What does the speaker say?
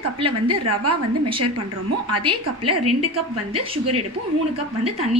கப்பில் வந்து ரவா வந்து மெஷர் பண்ணுறோமோ அதே கப்பில் 2 கப் வந்து சுகர் எடுப்போம், 3 கப் வந்து தண்ணி.